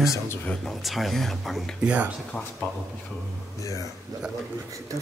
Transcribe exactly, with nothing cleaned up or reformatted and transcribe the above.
Sounds I've heard now, a tile and a bang. Yeah. It's a glass bottle before. Yeah.